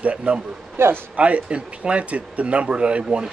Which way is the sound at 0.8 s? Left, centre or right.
Right.